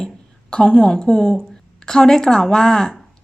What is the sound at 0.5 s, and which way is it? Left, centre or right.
A woman's voice, centre.